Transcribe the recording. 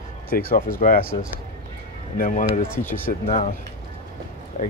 Takes off his glasses, and then one of the teachers sitting down.